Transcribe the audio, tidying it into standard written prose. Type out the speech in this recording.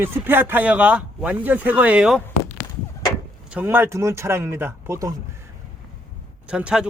스페어 타이어가 완전 새 거예요. 정말 드문 차량입니다. 보통 전차주.